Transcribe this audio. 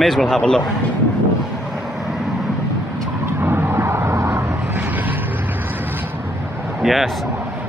May as well have a look. Yes.